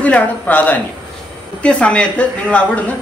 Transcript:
ഇതിലാണ് പ്രാധാന്യം. കൃത്യസമയത്ത് നിങ്ങൾ അവിടുന്ന്